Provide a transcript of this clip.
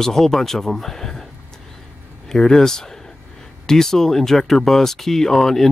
There's a whole bunch of them. Here it is. Diesel injector buzz key on.